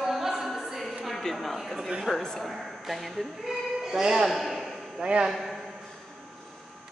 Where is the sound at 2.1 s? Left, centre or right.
Centre.